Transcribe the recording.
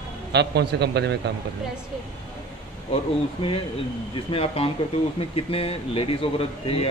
आप कौन से कंपनी में काम कर रहे हैं? और उसमें जिसमें आप काम करते हो उसमें कितने लेडीज वगैरह थे?